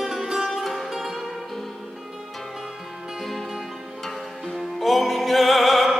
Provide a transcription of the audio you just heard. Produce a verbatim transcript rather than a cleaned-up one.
Oh, minha.